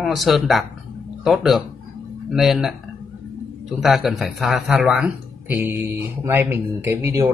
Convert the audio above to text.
sơn đặc tốt được, nên chúng ta cần phải pha loãng. Thì hôm nay mình cái video.